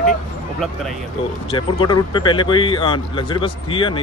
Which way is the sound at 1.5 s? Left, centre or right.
Centre.